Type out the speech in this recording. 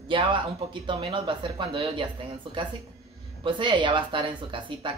Ya va un poquito menos va a ser cuando ellos ya estén en su casita. Pues ella ya va a estar en su casita.